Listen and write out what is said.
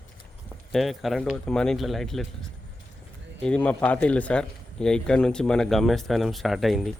ఏ current పోతే మన ఇంట్లో లైట్లు ఎట్లా వస్తాయి? ఇది మా పాత ఇల్లు సార్. ఇక ఇక్కడ నుంచి మన గమ్యస్థానం స్టార్ట్ అయింది.